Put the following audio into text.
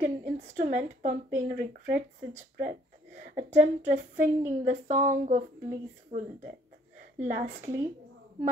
Instrument pumping regrets each breath, a temptress singing the song of blissful death. Lastly,